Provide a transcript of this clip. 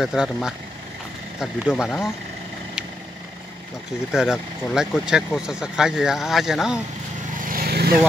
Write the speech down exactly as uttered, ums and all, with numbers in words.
ตรามา ตัดวิดีโอมาเนาะ เราคิดแต่กดไลค์กดแชร์กด subscribe อย่าอาจเนาะ โล